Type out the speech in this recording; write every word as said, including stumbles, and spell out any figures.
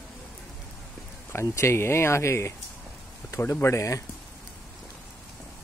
कंचे ही है यहाँ के, थोड़े बड़े हैं।